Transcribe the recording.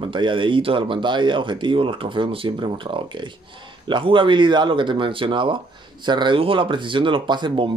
Pantalla de hitos de la pantalla, objetivos, los trofeos no siempre mostrados. Ok. La jugabilidad, lo que te mencionaba, se redujo la precisión de los pases.